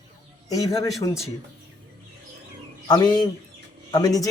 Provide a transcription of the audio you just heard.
এইভাবে শুনছি। আমি নিজে।